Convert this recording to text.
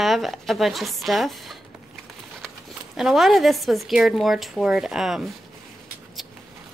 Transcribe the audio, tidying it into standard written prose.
Have a bunch of stuff. And a lot of this was geared more toward